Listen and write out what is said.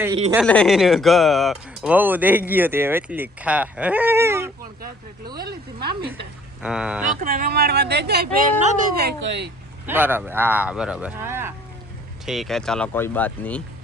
એને વહુ દઈ ગયો તે એટલી ખા. પણ કાંઈ એટલું વેલીથી મામી તો. હા. છોકરા રમાડવા દે જાય, ભેળ ન દે જાય કોઈ. બરાબર, હા, બરાબર. હા. ઠીક હે, ચલો, કોઈ બાત નહીં.